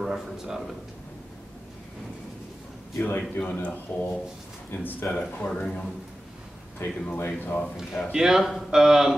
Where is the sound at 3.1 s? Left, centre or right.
Left.